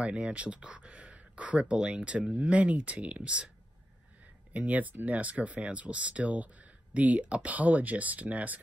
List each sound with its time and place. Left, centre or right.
0.0 s speech: right
4.6 s speech: right